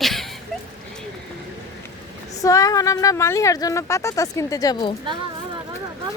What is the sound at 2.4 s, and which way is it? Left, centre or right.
Speech, centre.